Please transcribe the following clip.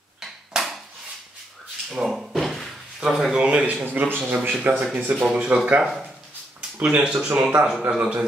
No, trochę go umieliśmy z grubsza, żeby się piasek nie sypał do środka. Później jeszcze przy montażu każda część.